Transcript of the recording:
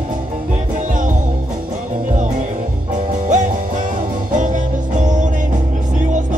Leave me alone, don't leave me alone, baby. Well, I woke up this morning, the sea was no.